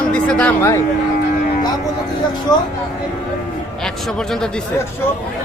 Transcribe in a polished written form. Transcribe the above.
দিছে দাম ভাই? 100 পর্যন্ত দিছে।